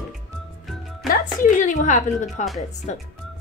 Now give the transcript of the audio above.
That's usually what happens with Poppets. Look.